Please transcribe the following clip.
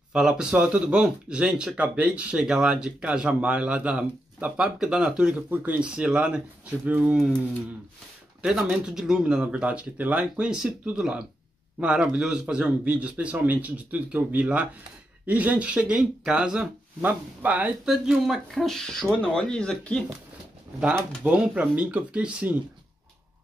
Fala pessoal, tudo bom? Gente, acabei de chegar lá de Cajamar, lá da fábrica da Natura que eu fui conhecer lá, né? Tive um treinamento de Lumina, na verdade, que tem lá e conheci tudo lá. Maravilhoso fazer um vídeo especialmente de tudo que eu vi lá. E, gente, cheguei em casa, uma baita de uma caixona, olha isso aqui. Dá bom pra mim que eu fiquei assim.